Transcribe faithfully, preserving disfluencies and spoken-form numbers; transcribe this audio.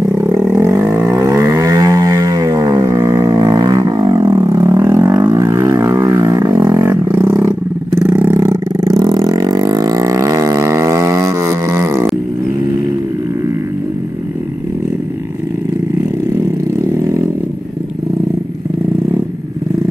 (no speech)